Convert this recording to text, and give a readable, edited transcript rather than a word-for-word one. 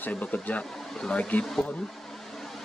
Saya bekerja lagi pun.